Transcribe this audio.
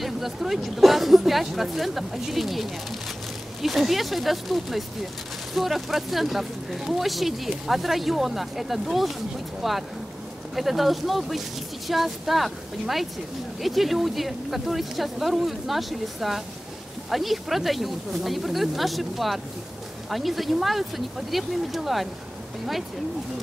Застройки 25% озеленения. И в пешей доступности 40% площади от района. Это должен быть парк. Это должно быть и сейчас так, понимаете? Эти люди, которые сейчас воруют наши леса, они их продают, они продают наши парки, они занимаются непотребными делами, понимаете?